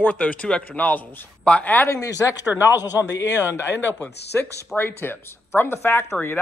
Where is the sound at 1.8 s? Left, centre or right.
Left.